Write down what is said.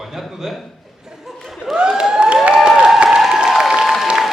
Понятно, да?